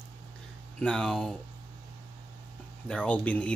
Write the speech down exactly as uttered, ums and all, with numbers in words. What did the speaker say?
Now they're all been eaten.